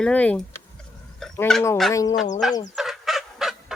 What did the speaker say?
เลย ไงง่องไงง่องเลย